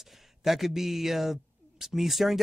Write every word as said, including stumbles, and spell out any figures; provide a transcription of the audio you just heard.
That could be uh, me staring